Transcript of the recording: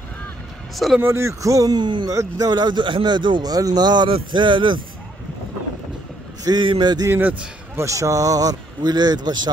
السلام عليكم، عدنا والعود احمدو النهار الثالث في مدينة بشار، ولاية بشار.